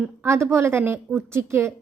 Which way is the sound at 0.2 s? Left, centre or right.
Right.